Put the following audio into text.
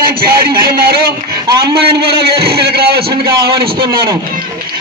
సాధించున్నారు. ఆ అమ్మాయిని కూడా వేదిక మీదకి రావాల్సిందిగా ఆహ్వానిస్తున్నాను.